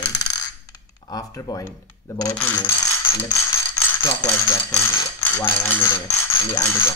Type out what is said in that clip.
After point, the balls will move in the clockwise direction while I'm moving it in the anti-clockwise.